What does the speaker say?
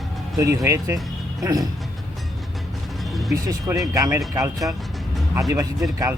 তৈরি হয়েছে। বিশেষ করে গ্রামের কালচার, আদিবাসীদের কালচার।